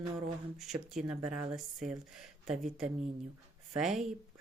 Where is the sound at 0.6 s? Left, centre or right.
Centre.